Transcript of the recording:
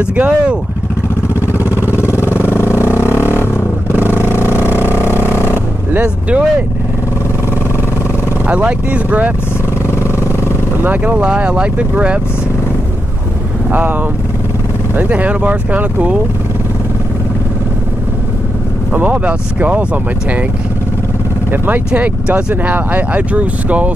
Let's go. Let's do it. I like these grips. I'm not gonna lie, I like the grips. I think the handlebar is kind of cool. I'm all about skulls on my tank. If my tank doesn't have, I drew skulls.